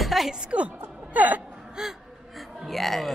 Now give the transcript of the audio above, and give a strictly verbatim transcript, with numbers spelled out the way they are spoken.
High school. Yes.